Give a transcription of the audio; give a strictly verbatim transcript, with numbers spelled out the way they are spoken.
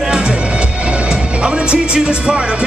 I'm gonna teach you this part, okay?